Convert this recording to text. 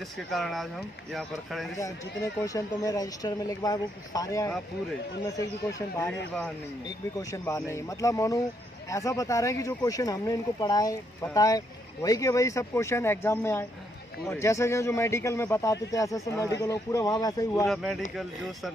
जिसके कारण आज हम यहाँ पर खड़े हैं। अच्छा, जितने क्वेश्चन तुम्हें रजिस्टर में लिखवाए वो सारे आए? हाँ पूरे। उनमें से एक भी क्वेश्चन बाहर एक भी बाहर नहीं है। एक भी क्वेश्चन बाहर नहीं है। मतलब मोनू ऐसा बता रहे हैं कि जो क्वेश्चन हमने इनको पढ़ाए बताए वही के वही सब क्वेश्चन एग्जाम में आए, और जैसे जैसे जो मेडिकल में बताते थे ऐसे ऐसे मेडिकल हो पूरा वहाँ वैसे ही हुआ। पूरा मेडिकल जो सर।